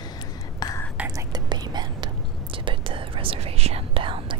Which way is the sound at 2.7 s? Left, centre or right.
Right.